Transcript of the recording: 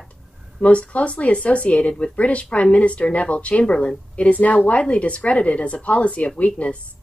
Most closely associated with British Prime Minister Neville Chamberlain, it is now widely discredited as a policy of weakness.